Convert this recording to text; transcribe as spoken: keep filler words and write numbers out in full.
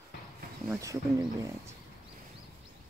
엄마 출근 준비해야지.